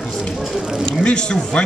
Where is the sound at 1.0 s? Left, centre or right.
Centre.